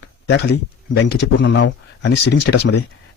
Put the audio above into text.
त्याखाली बँकेचे पूर्ण नाव आणि सीडिंग स्टेटसमध्ये.